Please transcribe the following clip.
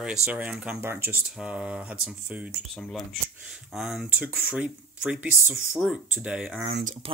Sorry, I'm coming back. Just had some food, some lunch, and took three pieces of fruit today. And